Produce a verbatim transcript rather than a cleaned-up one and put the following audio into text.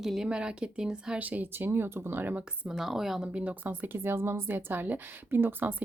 İlgili merak ettiğiniz her şey için YouTube'un arama kısmına Oya Hanım bin doksan sekiz yazmanız yeterli. bin doksan sekiz.